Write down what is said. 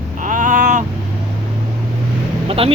Ah, matamis.